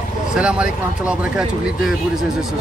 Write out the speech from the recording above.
Assalamu alaikum warahmatullahi wabarakatuh, geliefde broeders en zusters.